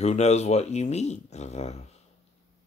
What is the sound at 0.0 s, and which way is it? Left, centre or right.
Speech, left.